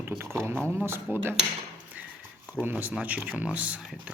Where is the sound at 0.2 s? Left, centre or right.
Right.